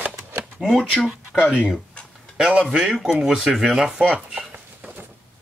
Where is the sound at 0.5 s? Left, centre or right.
Centre.